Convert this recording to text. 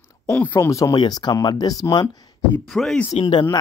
Ɔmfrɛ mo sɛ ɔmo yɛ scam, but this man, he prays in the night.